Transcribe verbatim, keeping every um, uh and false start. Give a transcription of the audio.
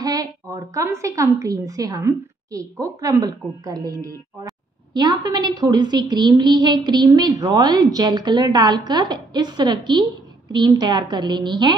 है और कम से कम क्रीम से हम केक को क्रम्बल कोट कर लेंगे। और यहाँ पे मैंने थोड़ी सी क्रीम ली है। क्रीम में royal jail colour डालकर इस तरह की क्रीम तैयार कर लेनी है।